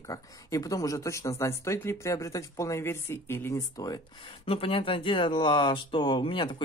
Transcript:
И потом уже точно знать, стоит ли приобретать в полной версии или не стоит. Ну, понятное дело, что у меня такой